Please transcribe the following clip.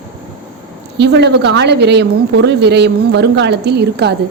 இவ்வளவு கால விரயமும் பொருள் விரயமும் வருங்காலத்தில் இருக்காது.